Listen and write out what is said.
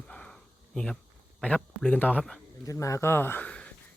นี่ครับ ไปครับลุยกันต่อครับเดินขึ้นมาก็